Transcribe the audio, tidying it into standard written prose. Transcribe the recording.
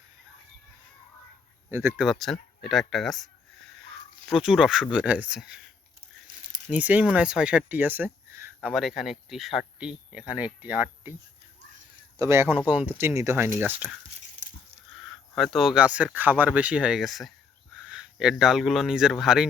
দেখতে পাচ্ছেন এটা একটা গাছ, প্রচুর অফশুট বের হয়েছে। নিচেই মনে হয় 6-7টি আছে, আবার এখানে একটি 7টি, এখানে একটি 8টি। তবে এখনো পর্যন্ত চিহ্নিত হয়নি গাছটা। হয়তো গাছের খাবার বেশি হয়ে গেছে, এর ডালগুলো নিজের ভারী।